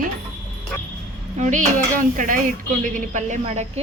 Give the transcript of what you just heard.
ನೋಡಿ, ಇವಾಗ ಒಂದು ಕಡಾಯಿ ಇಟ್ಕೊಂಡಿದ್ದೀನಿ ಪಲ್ಯ ಮಾಡೋಕ್ಕೆ.